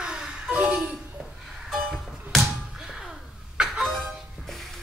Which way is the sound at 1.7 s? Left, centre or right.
Centre.